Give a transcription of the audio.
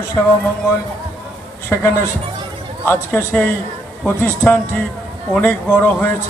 সেবা মঙ্গল, সেখানে আজকে সেই প্রতিষ্ঠানটি অনেক বড় হয়েছে।